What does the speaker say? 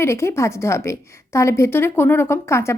রেখেই ভাজতে হবে, তাহলে ভেতরে কোনো রকম কাঁচা।